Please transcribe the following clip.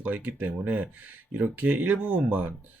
있기 때문에 이렇게 일부분만.